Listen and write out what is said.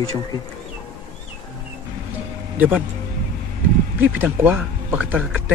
Jong phi. Deban, pli phi dang kwah ba kata ka kyrteng.